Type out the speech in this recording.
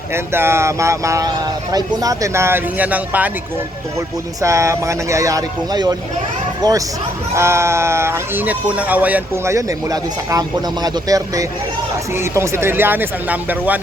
And ma-try po natin na hinga ng panig kung tungkol po dun sa mga nangyayari po ngayon. Of course, ang init po ng awayan po ngayon eh, mula dun sa kampo ng mga Duterte. Si Trillanes ang number one.